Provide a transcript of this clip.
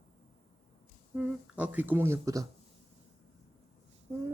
아, 귓구멍 예쁘다.